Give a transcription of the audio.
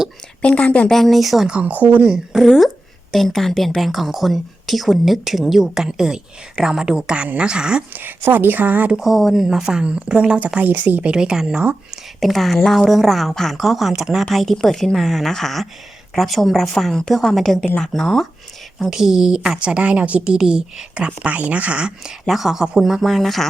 เป็นการเปลี่ยนแปลงในส่วนของคุณ หรือเป็นการเปลี่ยนแปลงของคนที่คุณนึกถึงอยู่กันเอ่ย เรามาดูกันนะคะ สวัสดีค่ะทุกคนมาฟังเรื่องเล่าจากไพ่ยิปซีไปด้วยกันเนาะ เป็นการเล่าเรื่องราวผ่านข้อความจากหน้าไพ่ที่เปิดขึ้นมานะคะ รับชมรับฟังเพื่อความบันเทิงเป็นหลักเนาะ บางทีอาจจะได้แนวคิดดีๆ กลับไปนะคะ และขอขอบคุณมากๆนะคะ